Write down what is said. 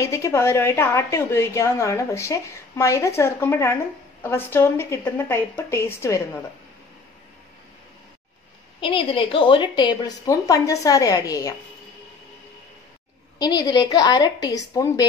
മൈദയ്ക്ക് പകരമായിട്ട് ആട്ട ഉപയോഗിക്കാവുന്നതാണ്. പക്ഷേ മൈദ ചേർക്കുമ്പോഴാണ് റെസ്റ്റോറൻറ്റിൽ കിട്ടുന്ന ടൈപ്പ് ടേസ്റ്റ് വരുന്നത്. ഇനി ഇതിലേക്ക് 1 ടേബിൾ സ്പൂൺ പഞ്ചസാര ആഡ് ചെയ്യാം. ഇനി ഇതിലേക്ക് 1/2 ടീസ്പൂൺ.